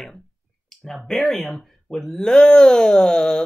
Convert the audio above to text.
Now, barium would love